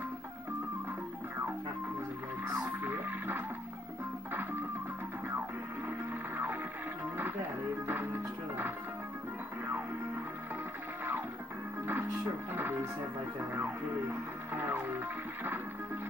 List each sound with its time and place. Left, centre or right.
2.6 s music: right
5.9 s music: right
7.8 s music: right
11.8 s music: right
13.4 s speech: right
14.7 s music: right